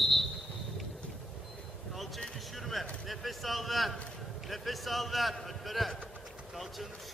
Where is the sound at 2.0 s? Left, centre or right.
Centre.